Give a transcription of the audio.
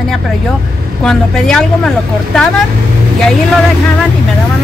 Pero yo cuando pedía algo me lo cortaban y ahí lo dejaban y me daban.